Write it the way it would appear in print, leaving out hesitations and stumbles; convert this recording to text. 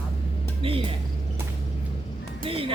นี่ไง นี่ไง